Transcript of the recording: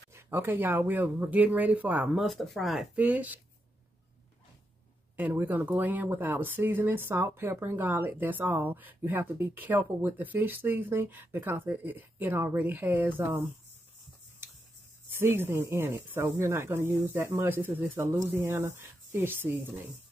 Okay, y'all, we're getting ready for our mustard fried fish. And we're going to go in with our seasoning, salt, pepper, and garlic. That's all. You have to be careful with the fish seasoning because it already has seasoning in it. So we're not going to use that much. This is just a Louisiana fish seasoning.